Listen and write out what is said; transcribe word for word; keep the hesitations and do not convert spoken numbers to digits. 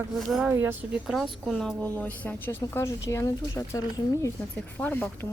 Так, вибираю я собі краску на волосся. Чесно кажучи, я не дуже це розуміюсь на цих фарбах, тому.